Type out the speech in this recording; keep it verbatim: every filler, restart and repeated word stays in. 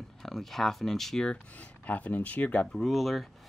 Like half an inch here, half an inch here, grab a ruler.